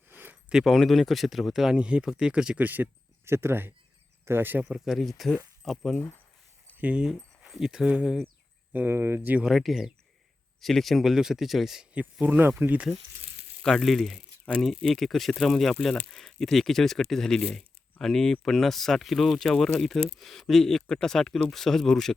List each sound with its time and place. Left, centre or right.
0.1 s a sound: right
0.6 s speech: centre
1.7 s speech: centre
2.6 s speech: right
3.2 s speech: right
4.9 s speech: centre
6.7 s speech: right
7.5 s speech: centre
8.7 s speech: right
9.6 s speech: centre
12.2 s speech: right
13.6 s speech: centre
13.8 s speech: centre